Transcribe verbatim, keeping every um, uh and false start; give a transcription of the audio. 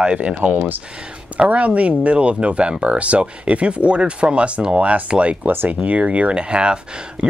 In homes around the middle of November. So if you've ordered from us in the last, like, let's say year, year and a half, you're